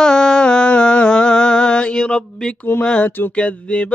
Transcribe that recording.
ربكما تكذبان؟